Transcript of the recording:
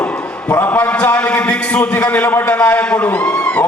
ప్రపంచానికి దిక్సూచిగా నిలబడ్డ నాయకుడు.